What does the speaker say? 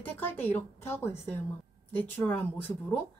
택할 때 이렇게 하고 있어요. 막 내추럴한 모습으로.